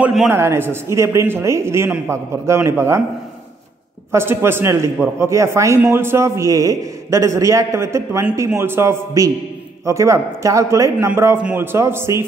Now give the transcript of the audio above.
Mole analysis இது எப்படின்னு சொல்லி இதையும் நம்ம பார்க்க போகிறோம். கவனிப்பாங்க. ஃபர்ஸ்ட் கொஸ்டின் எழுதிக்க போகிறோம். Okay, 5 moles of A that is react with 20 moles of B. ஓகேவா? Calculate number of moles of C.